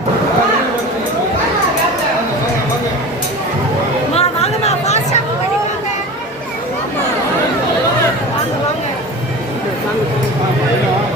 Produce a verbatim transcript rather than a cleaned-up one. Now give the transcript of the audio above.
வாங்கம்மா, ஃபாஸ்டா மூவ் பண்ணி வாங்க. வாங்க வாங்க.